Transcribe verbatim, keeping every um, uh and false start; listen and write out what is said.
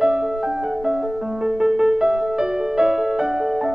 (no speech)